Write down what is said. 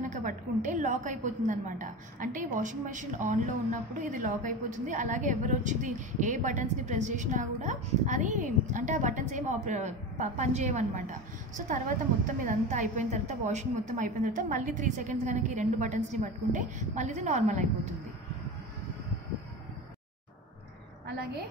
కనుక పట్టుకుంటే లాక్ అయిపోతుంది అనమాట. అంటే వాషింగ్ మెషిన్ ఆన్లో ఉన్నప్పుడు ఇది లాక్ అయిపోతుంది. అలాగే ఎవరు వచ్చి ఏ బటన్స్ని ప్రెస్ చేసినా కూడా అది అంటే ఆ బటన్స్ ఏం పనిచేయవన్నమాట. సో తర్వాత మొత్తం ఇదంతా అయిపోయిన తర్వాత, వాషింగ్ మొత్తం అయిపోయిన తర్వాత మళ్ళీ 3 సెకండ్స్ కనుక ఈ రెండు బటన్స్ని పట్టుకుంటే మళ్ళీ ఇది నార్మల్ అయిపోతుంది. అలాగే.